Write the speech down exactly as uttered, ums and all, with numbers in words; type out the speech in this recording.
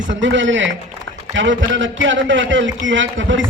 संधी मिळालेली आहे. त्यामुळे त्यांना नक्की आनंद वाटेल की ह्या कबड्डी.